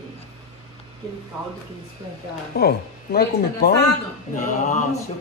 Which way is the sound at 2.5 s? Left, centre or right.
Left.